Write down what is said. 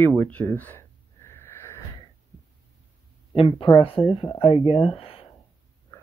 Which is impressive, I guess.